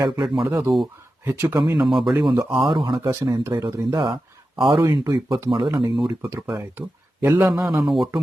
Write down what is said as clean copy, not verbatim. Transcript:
Calculate ಮಾಡಿದ್ರೆ ಅದು ಹೆಚ್ಚು ಕಮ್ಮಿ ನಮ್ಮ ಬಳಿ ಒಂದು 6 ಹಣಕಾಸಿನ ಯಂತ್ರ ಇರೋದ್ರಿಂದ 6 × 20 ಮಾಡಿದ್ರೆ ನನಗೆ 120 ರೂಪಾಯಿ ಆಯಿತು. ಎಲ್ಲನ ನಾನು ಒಟ್ಟು.